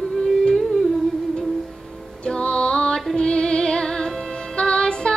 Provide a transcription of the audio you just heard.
จอดเรือ อาส